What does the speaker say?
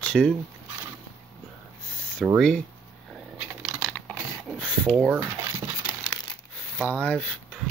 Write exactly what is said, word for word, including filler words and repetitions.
Two, three, four, five.